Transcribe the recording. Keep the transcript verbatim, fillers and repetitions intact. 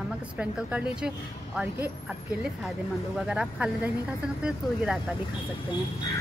नमक स्प्रिंकल कर लीजिए और ये आपके लिए फ़ायदेमंद होगा। अगर आप खाली दही नहीं खा सकते तो ये रायता भी खा सकते हैं।